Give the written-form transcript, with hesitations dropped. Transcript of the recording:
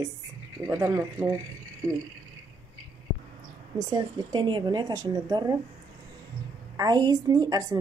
S. يبقى ده المطلوب مني. مثال للتاني يا بنات عشان نتدرب. عايزني ارسم.